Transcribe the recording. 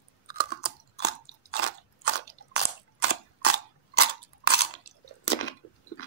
(no speech)